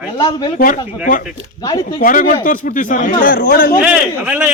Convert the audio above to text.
ಎಲ್ಲಾರ ಮೇಲೆ ಗಾಡಿ ಕೊರೆಗಳು ತೋರಿಸ್ಬಿಡ್ತೀವಿ ಸರ್. ಅವೆಲ್ಲ.